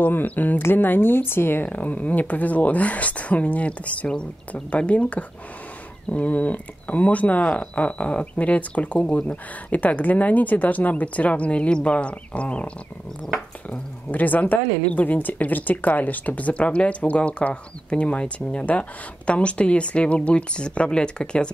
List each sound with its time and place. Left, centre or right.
0.0 s speech: left; by 21.5 s centre